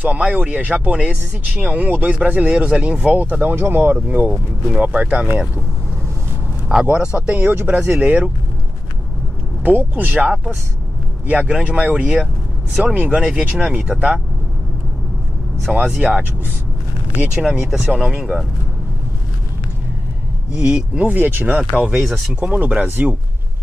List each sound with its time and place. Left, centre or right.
0.0 s speech: right
3.3 s speech: right
6.7 s speech: centre
7.2 s speech: right
9.6 s speech: right
10.2 s speech: centre
11.6 s speech: right
15.7 s speech: centre
20.5 s speech: centre
22.3 s speech: right